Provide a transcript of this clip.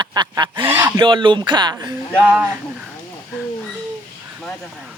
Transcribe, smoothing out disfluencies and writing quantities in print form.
โดนลุมค่ะ อย่า มาจะให้